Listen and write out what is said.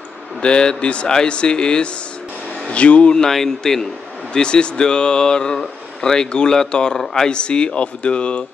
That this IC is U19. This is the regulator IC of the